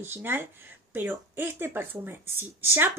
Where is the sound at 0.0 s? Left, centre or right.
Right.